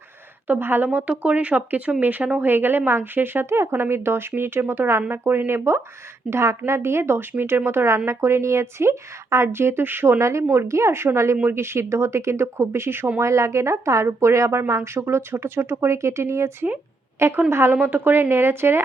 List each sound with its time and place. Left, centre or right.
0.4 s speech: right
0.9 s speech: right
3.5 s a woman's voice: right
6.3 s a woman's voice: right
9.8 s speech: right
10.2 s a woman's voice: right
10.5 s a woman's voice: right
13.1 s a woman's voice: right
14.7 s a woman's voice: right
17.7 s speech: right